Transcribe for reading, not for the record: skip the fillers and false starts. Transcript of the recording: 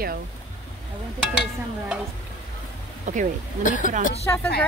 I want to take some rice. Okay, wait. Let me put on. Chef is.